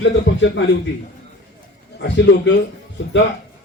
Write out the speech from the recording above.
तर पक्षात आली होती, अशी लोक सुद्धा.